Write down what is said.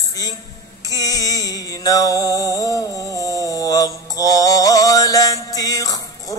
سكينا وقالت.